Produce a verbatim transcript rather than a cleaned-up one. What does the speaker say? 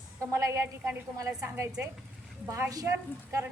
तर मला या ठिकाणी तुम्हाला सांगायचं आहे, भाषण करण्या.